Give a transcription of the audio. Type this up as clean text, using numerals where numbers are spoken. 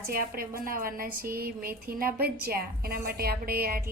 આજે આપણે બનાવવાના છીએ મેથીના ભજીયા. એના માટે આપણે આટલી